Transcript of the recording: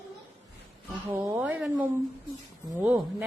โอ้โห มันมุมโอ้โหแ